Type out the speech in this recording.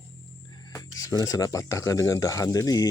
Sebenarnya saya nak patahkan dengan dahan dia ni.